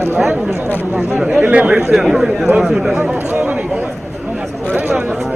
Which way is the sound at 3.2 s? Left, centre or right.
Right.